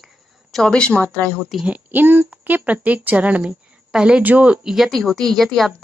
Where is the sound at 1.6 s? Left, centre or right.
Right.